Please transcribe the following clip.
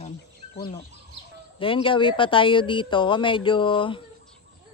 Puno. Then, gawi pa tayo dito. Medyo